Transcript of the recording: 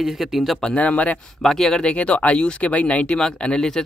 जिसके 315 नंबर है। बाकी अगर देखें तो आयुष के भाई 90 मार्क्स एनालिसिस।